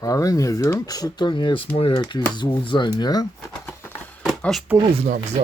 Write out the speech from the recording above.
Ale nie wiem, czy to nie jest moje jakieś złudzenie. Aż porównam.